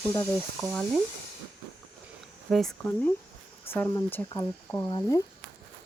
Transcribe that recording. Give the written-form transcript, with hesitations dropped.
కూడా వేసుకోవాలి. వేసుకొని ఒకసారి మంచిగా కలుపుకోవాలి.